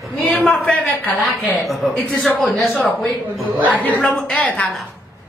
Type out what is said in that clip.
N'i ma fɛn fɛn kalan kɛ, i tɛ se k'o ɲɛ sɔrɔ koyi. A diplôme t'a la.